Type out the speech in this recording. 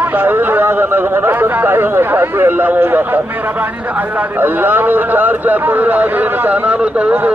قائل و هغه نظم و نسق قایم وساتي. الله مو وبخښه. مهرباني د الله. عزیزانو، چار چاپېره د انسانانو ته.